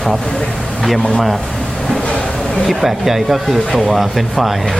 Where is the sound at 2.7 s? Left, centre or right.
Centre.